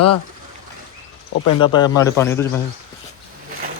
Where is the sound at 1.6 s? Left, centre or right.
Centre.